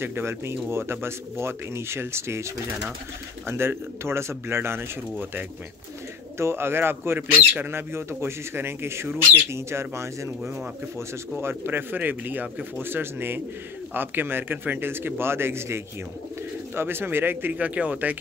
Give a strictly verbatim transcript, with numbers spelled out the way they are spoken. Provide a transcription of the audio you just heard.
Develop नहीं हुआ होता, बस बहुत इनिशियल स्टेज पे जाना अंदर थोड़ा सा ब्लड आना शुरू होता है एग में। तो अगर आपको रिप्लेस करना भी हो तो कोशिश करें कि शुरू के तीन चार पाँच दिन हुए हों आपके फोस्टर्स को, और प्रेफरेबली आपके फोस्टर्स ने आपके अमेरिकन फैंटेल्स के बाद एग्स ले किए हों। तो अब इसमें मेरा एक तरीका क्या होता है।